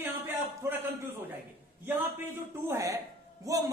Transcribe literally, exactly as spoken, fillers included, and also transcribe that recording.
यहां पे आप थोड़ा कंफ्यूज हो जाएंगे। यहां पे जो टू है वो।